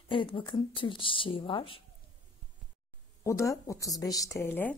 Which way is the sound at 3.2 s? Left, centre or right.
Centre.